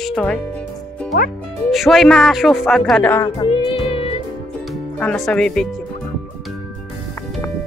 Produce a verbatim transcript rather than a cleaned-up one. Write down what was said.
شوي. What? شوي ما أشوف اقعد. أنا أسوي فيديو.